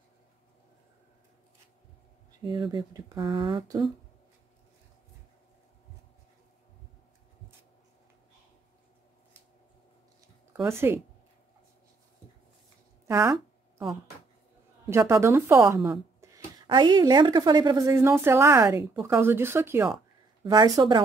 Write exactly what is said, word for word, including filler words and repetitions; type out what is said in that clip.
Tira o bico de pato. Ficou assim. Tá? Ó. Já tá dando forma. Aí, lembra que eu falei pra vocês não selarem? Por causa disso aqui, ó. Vai sobrar.